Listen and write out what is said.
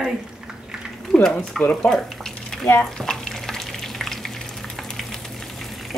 Ooh, that one's split apart. Yeah.